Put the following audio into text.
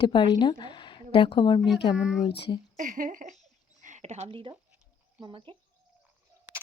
পারি না। দেখো আমার মেয়ে কেমন বলছে। একটা হাম দিয়ে দাও মামাকে।